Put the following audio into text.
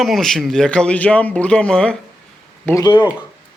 Onu şimdi yakalayacağım. Burada mı? Burada yok.